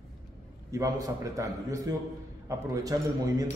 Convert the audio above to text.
Y vamos apretando. Yo estoy aprovechando el movimiento.